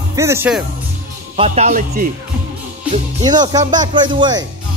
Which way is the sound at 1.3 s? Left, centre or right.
Centre.